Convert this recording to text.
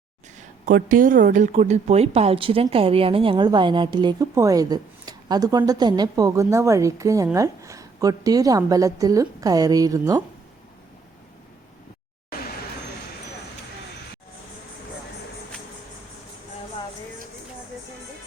കൊട്ടിയൂർ റോഡിൽ കൂടി പോയി പാൽച്ചുരം കയറിയാണ് ഞങ്ങൾ വയനാട്ടിലേക്ക് പോയത്. അതുകൊണ്ട് തന്നെ പോകുന്ന വഴിക്ക് ഞങ്ങൾ കൊട്ടിയൂർ അമ്പലത്തിലും കയറിയിരുന്നു.